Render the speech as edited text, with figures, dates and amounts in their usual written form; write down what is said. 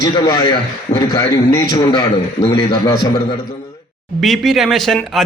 ഉചിതമായ ഒരു കാര്യം ഉന്നയിച്ചുകൊണ്ടാണ് നിങ്ങൾ ഈ ധർണാ സമരം നടത്തുന്നത്. BP Rameshan.